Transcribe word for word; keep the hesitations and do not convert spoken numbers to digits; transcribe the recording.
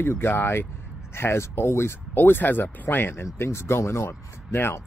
Guy has always, always has a plan and things going on. Now,